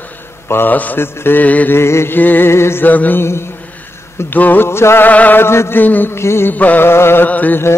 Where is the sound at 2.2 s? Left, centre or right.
Left.